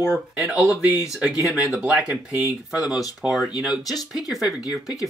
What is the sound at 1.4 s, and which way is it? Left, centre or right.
Speech, centre.